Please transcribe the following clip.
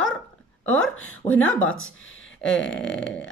Or وهنا but.